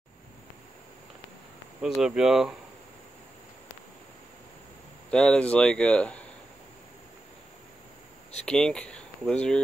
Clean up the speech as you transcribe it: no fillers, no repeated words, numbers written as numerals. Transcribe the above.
What's up, y'all? That is like a skink, lizard.